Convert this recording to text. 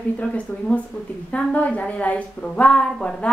Filtro que estuvimos utilizando, ya le dais probar, guardar.